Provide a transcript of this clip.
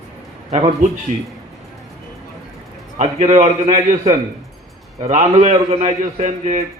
এখন বুঝছি আজকের ওই organisation, runway organisation যে।